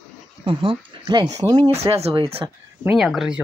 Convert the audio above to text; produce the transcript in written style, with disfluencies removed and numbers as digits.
Угу. Глянь, с ними не связывается. Меня грызет.